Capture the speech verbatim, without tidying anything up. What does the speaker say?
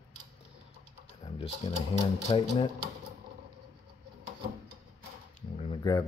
And I'm just gonna hand tighten it. I'm gonna grab